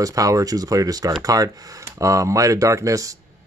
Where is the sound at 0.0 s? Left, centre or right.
Right.